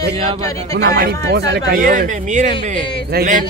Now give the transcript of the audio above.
Una mariposa le cayó. Mírenme, mírenme.